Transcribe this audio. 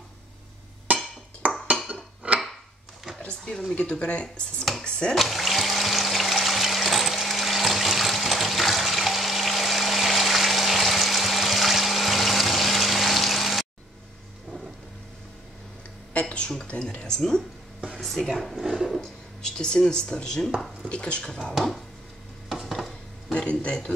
Разбиваме ги добре с миксер. Ето шунката е нарязана. Сега ще си настържим и кашкавала. Мерендето.